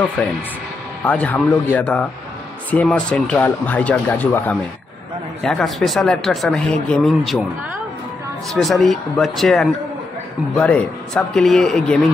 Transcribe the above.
Friends, आज हम लोग गया था CMR central Vizag Gajuwaka में। यहाँ का स्पेशल अट्रैक्शन है gaming zone. Specially बच्चे एंड बड़े सबके लिए एक गेमिंग।